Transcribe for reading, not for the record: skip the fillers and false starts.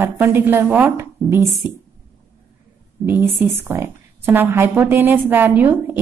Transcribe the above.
Perpendicular what? BC. BC square. So now hypotenuse value